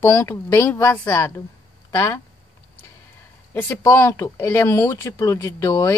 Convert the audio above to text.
Ponto bem vazado, tá? Esse ponto, ele é múltiplo de 2.